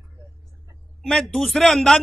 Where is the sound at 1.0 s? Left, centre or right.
Centre.